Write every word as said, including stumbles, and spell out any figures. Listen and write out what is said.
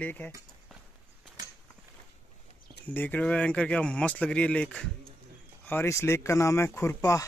Lake है, देख रहे हो एंकर क्या मस्त लग रही है लेक। और इस लेक का नाम है खुरपा।